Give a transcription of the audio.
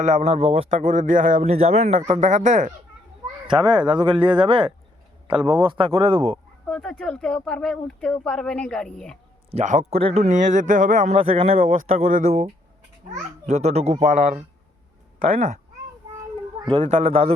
তাহলে আপনার ব্যবস্থা করে দেওয়া হয়, আপনি যাবেন ডাক্তার দেখাতে? যাবে? দাদুকে নিয়ে যাবে? তাহলে ব্যবস্থা করে দেবো। ও তো চলতেও পারবে, উঠতেও পারবে না গাড়িয়ে। যা হোক করে একটু নিয়ে যেতে হবে, আমরা সেখানে ব্যবস্থা করে দেবো যতটুকু পারার, তাই না? যদি তাহলে দাদু।